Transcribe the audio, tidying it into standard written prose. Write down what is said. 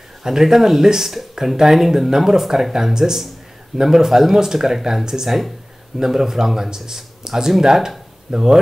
And return a list containing the number of correct answers, number of almost correct answers and number of wrong answers. Assume that the word